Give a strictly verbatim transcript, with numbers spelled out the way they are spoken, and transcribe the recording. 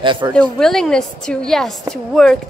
Effort. The willingness to, yes, to work.